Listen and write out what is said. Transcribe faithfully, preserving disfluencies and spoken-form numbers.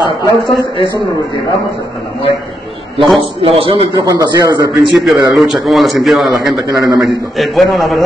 Aplausos, eso nos los llevamos hasta la muerte. La, la ovación del Trío Fantasía desde el principio de la lucha, ¿cómo la sintieron a la gente aquí en la Arena México? Eh, bueno, la verdad.